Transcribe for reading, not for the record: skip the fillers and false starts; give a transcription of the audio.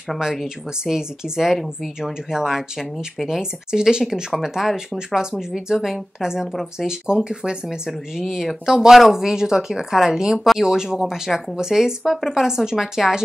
Para a maioria de vocês e quiserem um vídeo onde eu relate a minha experiência, vocês deixem aqui nos comentários que nos próximos vídeos eu venho trazendo para vocês como que foi essa minha cirurgia. Então bora ao vídeo, tô aqui com a cara limpa e hoje eu vou compartilhar com vocês uma preparação de maquiagem.